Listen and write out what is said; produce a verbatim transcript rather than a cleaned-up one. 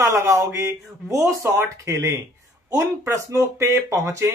लगाओगे, वो शॉट खेलें, उन प्रश्नों पे पहुंचे।